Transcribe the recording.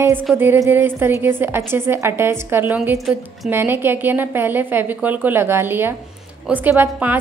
मैं इसको धीरे धीरे इस तरीके से अच्छे से अटैच कर लूँगी। तो मैंने क्या किया ना, पहले फेविकोल को लगा लिया, उसके बाद 5